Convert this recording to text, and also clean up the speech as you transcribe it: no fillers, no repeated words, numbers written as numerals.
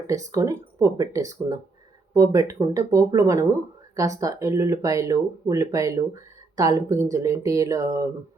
పెట్టేసుకొని పోపు పెట్టేసుకుందాం. పోపు పెట్టుకుంటే పోపులో మనము కాస్త ఎల్లుల్లిపాయలు, ఉల్లిపాయలు, తాలింపు గింజలు ఏంటి.